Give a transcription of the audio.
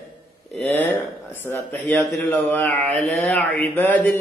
അത്തഹിയ്യാത്തിലുള്ള വഅലാ.